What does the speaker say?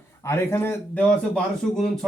আর এখানে দেওয়া আছে 1200 গুণন।